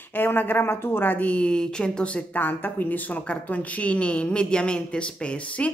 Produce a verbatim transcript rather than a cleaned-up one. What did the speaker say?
È una grammatura di centosettanta, quindi sono cartoncini mediamente spessi.